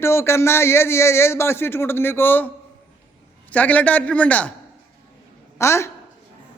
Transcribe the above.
కన్నా ఏది బాగా స్వీట్గా ఉంటుంది మీకు? చాక్లెట్ అరటిపండా?